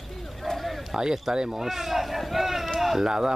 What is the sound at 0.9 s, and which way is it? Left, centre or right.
Speech, right.